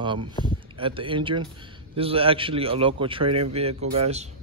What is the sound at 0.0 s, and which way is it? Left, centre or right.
Speech, centre.